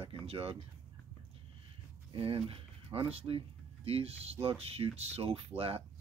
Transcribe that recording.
Second jug. And honestly, these slugs shoot so flat.